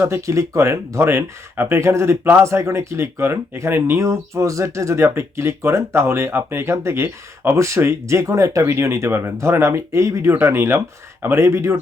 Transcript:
Click করেন, ধরেন আপনি এখানে যদি প্লাস আইকনে ক্লিক করেন, এখানে নিউ প্রজেক্টে যদি আপনি ক্লিক করেন, তাহলে আপনি এখান থেকে অবশ্যই যে কোনো একটা ভিডিও নিতে পারবেন। ধরেন আমি এই ভিডিওটা নিলাম, আমার এই ভিডিও।